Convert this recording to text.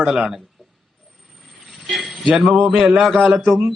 ഇടപെടലാണ്. ജന്മഭൂമി എല്ലാ കാലത്തും.